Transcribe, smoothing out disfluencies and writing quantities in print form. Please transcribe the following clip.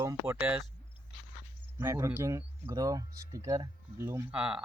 Potash, Nitroking grow sticker Bloom. हां.